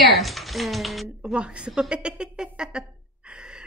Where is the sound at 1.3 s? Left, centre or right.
Centre.